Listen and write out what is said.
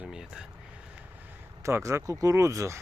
Розумієте. Так, за кукурудзу.